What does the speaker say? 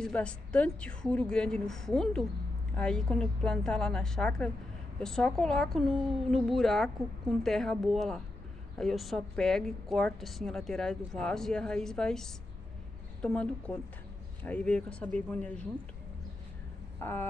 Bastante furo grande no fundo. Aí quando eu plantar lá na chácara, eu só coloco no buraco com terra boa lá. Aí eu só pego e corto assim a laterais do vaso e a raiz vai tomando conta. Aí veio com essa begônia junto. A